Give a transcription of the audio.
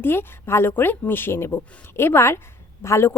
দিয়ে ভালো করে মিশিয়ে নেব। এবার ভালো করে।